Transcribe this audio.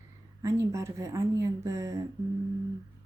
Ani barwy, ani jakby.